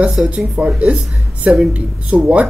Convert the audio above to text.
Searching for is 17. So what